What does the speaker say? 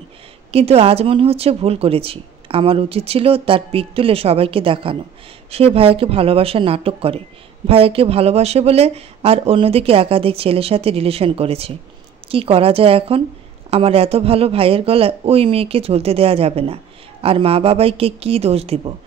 কিন্তু আজ মনে হচ্ছে ভুল করেছি। আমার উচিত ছিল তার পিক তুলে সবাইকে দেখানো। সে ভাইয়াকে ভালোবাসার নাটক করে, ভাইয়াকে ভালোবাসে বলে, আর অন্যদিকে একাধিক ছেলের সাথে রিলেশন করেছে। কি করা যায় এখন? আমার এত ভালো ভাইয়ের গলায় ওই মেয়েকে ঝুলতে দেওয়া যাবে না। আর মা বাবাইকে কি দোষ দিব?